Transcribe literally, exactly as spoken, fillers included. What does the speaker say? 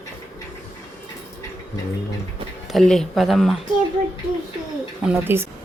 తల్లి పదమ్మా, నన్ను తీసు.